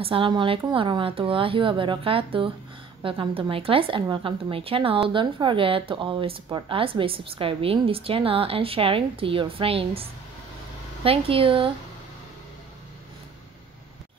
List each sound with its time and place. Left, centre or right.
0.0 s speech: centre
11.1 s speech: centre